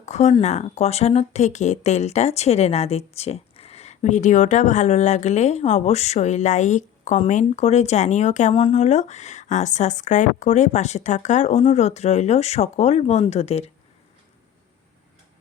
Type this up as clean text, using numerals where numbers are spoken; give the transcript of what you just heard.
না কষানোর থেকে তেলটা ছেড়ে না দিচ্ছে। ভিডিওটা ভালো লাগলে অবশ্যই লাইক, কমেন্ট করে জানিও কেমন হলো, আর সাবস্ক্রাইব করে পাশে থাকার অনুরোধ রইল সকল বন্ধুদের।